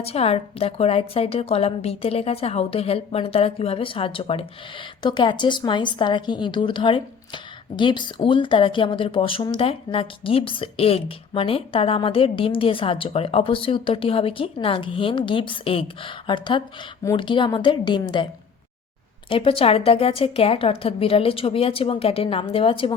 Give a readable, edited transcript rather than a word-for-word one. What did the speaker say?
আছে। আর দেখো, রাইট সাইডের কলাম বিতে লেখা আছে how they help, মানে তারা কীভাবে সাহায্য করে। তো ক্যাচেস মাইস, তারা কি ইঁদুর ধরে? গিভস উল, তারা কি আমাদের পশম দেয়? নাকি গিভস এগ, মানে তারা আমাদের ডিম দিয়ে সাহায্য করে? অবশ্যই উত্তরটি হবে কি না, হেন গিভস এগ, অর্থাৎ মুরগিরা আমাদের ডিম দেয়। এরপর চারের দাগে আছে ক্যাট, অর্থাৎ বিড়ালের ছবি আছে এবং ক্যাটের নাম দেওয়া আছে এবং